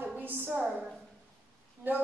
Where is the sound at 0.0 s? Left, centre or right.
Right.